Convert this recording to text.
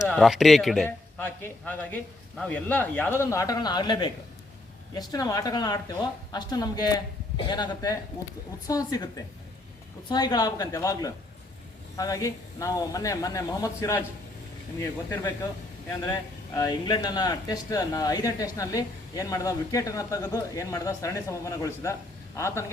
ರಾಷ್ಟ್ರೀಯ ಕ್ರೀಡೆ. ಹಾಕಿ. ಹಾಗಾಗಿ ನಾವು ಎಲ್ಲ ಯಾವುದಾದೊಂದು ಆಟಗಳನ್ನ ಆಡಲೇಬೇಕು. ಎಷ್ಟು ನಾವು ಆಟಗಳನ್ನ ಆಡ್ತೇವೋ ಅಷ್ಟು ನಮಗೆ ಏನಾಗುತ್ತೆ, ಉತ್ಸಾಹ ಸಿಗುತ್ತೆ. ಉತ್ಸಾಹಿಗಳಾಗಬೇಕಂತೆ ಯಾವಾಗಲೂ. ಹಾಗಾಗಿ ನಾವು ಮೊನ್ನೆ ಮೊನ್ನೆ ಮೊಹಮ್ಮದ್ ಸಿರಾಜ್ ನಿಮಗೆ ಗೊತ್ತಿರಬೇಕು. ಏನಂದರೆ ಇಂಗ್ಲೆಂಡನ್ನ ಟೆಸ್ಟ್ ಐದನೇ ಟೆಸ್ಟ್ನಲ್ಲಿ ಏನು ಮಾಡ್ದ? ವಿಕೆಟನ್ನು ತೆಗೆದು ಏನು ಮಾಡ್ದ? ಸರಣಿ ಸಮಾಪನಗೊಳಿಸಿದ ಆತನಿಗೆ.